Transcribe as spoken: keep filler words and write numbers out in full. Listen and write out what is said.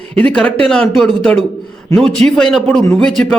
ఇది కరెక్టేనా అంటూ అడుగుతాడు. నువ్వు చీఫ్ అయినప్పుడు నువ్వే చెప్పావు.